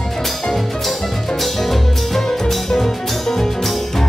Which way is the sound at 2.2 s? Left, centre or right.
Centre.